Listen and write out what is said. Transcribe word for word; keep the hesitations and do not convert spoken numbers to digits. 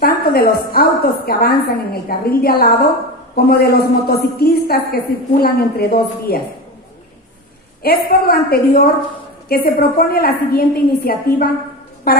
Tanto de los autos que avanzan en el carril de al lado como de los motociclistas que circulan entre dos vías. Es por lo anterior que se propone la siguiente iniciativa para